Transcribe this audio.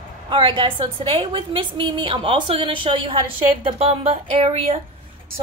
Alright guys, so today with Miss Mimi, I'm also going to show you how to shave the bumba area. So